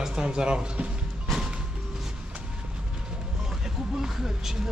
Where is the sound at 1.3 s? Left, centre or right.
Centre.